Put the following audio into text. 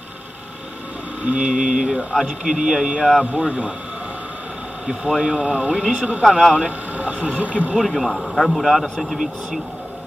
E adquiri aí a Burgman, que foi o início do canal, né? A Suzuki Burgman, carburada 125.